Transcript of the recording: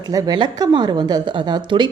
விளக்கமாறு வந்து அதாவது துடை.